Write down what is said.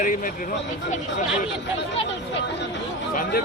Sandeep.